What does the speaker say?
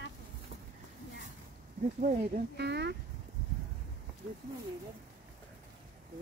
This way, Aiden. This way, Aiden.